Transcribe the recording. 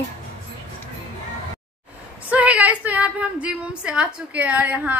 सो hey guys, तो यहाँ पे हम जिम उम से आ चुके हैं और यहाँ।